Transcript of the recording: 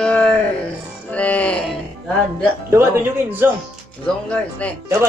Guys, nih. Ada. Coba tunjukin Zong. Zong guys, nih. Coba.